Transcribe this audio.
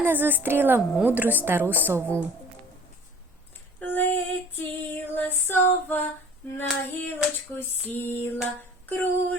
Зустріла мудру стару сову. Летіла сова, на гілочку сіла.